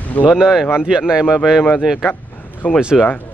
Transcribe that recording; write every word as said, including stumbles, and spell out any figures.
Luân ơi, hoàn thiện này mà về mà thì cắt không phải sửa.